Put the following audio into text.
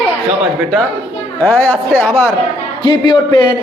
শাবাশ বেটা। এই আস্তে, আবার। Keep your pen.